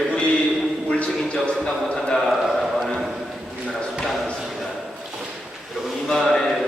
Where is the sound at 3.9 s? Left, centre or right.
Centre.